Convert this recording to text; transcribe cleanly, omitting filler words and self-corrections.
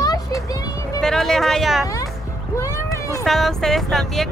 Espero les haya gustado a ustedes también.